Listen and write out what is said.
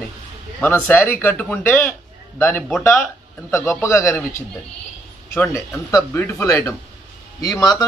మనం శారీ కట్టుకుంటే దాని బుట్ట ఎంత గొప్పగా కనిపించిద్దండి. చూడండి ఎంత బ్యూటిఫుల్ ఐటమ్. ఈ మాత్రం.